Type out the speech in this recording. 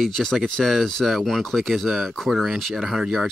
Just like it says, one click is a quarter inch at 100 yards.